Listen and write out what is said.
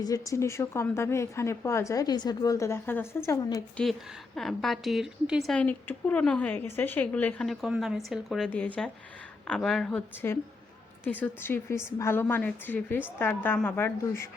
Reject জিনিসও কম দামে এখানে পাওয়া যায়। রিজেক্ট বলতে দেখা যাচ্ছে যেমন একটি বাটির ডিজাইন একটু পুরনো হয়ে গেছে, সেগুলো এখানে কম দামে সেল করে দিয়ে যায়। আবার হচ্ছে কিছু থ্রি পিস, ভালো মানের থ্রি পিস, তার দাম আবার 200।